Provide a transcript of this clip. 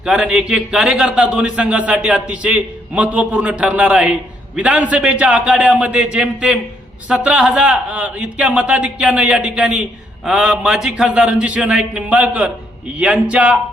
कारण एक एक कार्यकर्ता दोन्ही संघासाठी अतिशय महत्वपूर्ण ठरणार आहे. विधानसभेच्या आखाड्यामध्ये जेमतेम 17,000 इतक्या मताधिक्यानं या ठिकाणी माजी खासदार रणजित नाईक निंबाळकर यांच्या.